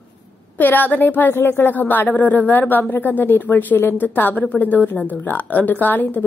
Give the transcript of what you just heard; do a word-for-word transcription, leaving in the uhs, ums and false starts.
பேராதனை பல்கலைக்கழக மாணவர் ஒருவர் பம்பரகந்த நீர்வீழ்ச்சியிலிருந்து தவறு விழுந்து உயிரிழந்துள்ளார். இன்று காலை இந்த